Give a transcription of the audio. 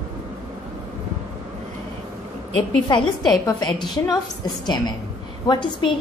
Epiphyllous type of addition of stamen. What is